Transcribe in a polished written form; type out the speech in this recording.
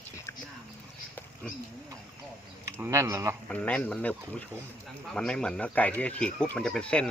มันแน่นเลยเนาะ มันแน่นมันหนึบคุณผู้ชม มันไม่เหมือนเนื้อไก่ที่จะฉีกปุ๊บมันจะเป็นเส้น